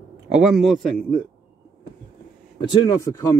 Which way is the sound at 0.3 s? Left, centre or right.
Centre.